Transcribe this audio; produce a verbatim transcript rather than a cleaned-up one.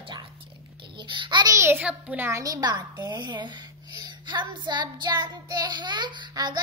जाती है उनके लिए। अरे ये सब पुरानी बातें हैं, हम सब जानते हैं। अगर।